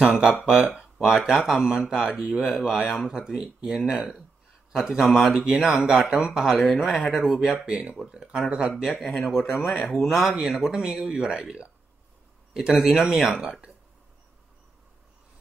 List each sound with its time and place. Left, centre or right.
0.0 s speech: centre
2.3 s speech: centre
2.6 s speech: centre
6.6 s speech: centre
9.0 s speech: centre
12.7 s speech: centre
13.3 s speech: centre